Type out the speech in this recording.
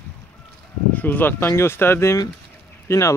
Şu uzaktan gösterdiğim binalar.